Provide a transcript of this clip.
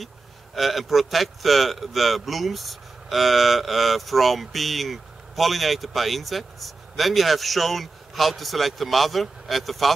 and protect the blooms from being pollinated by insects. Then we have shown how to select the mother and the father.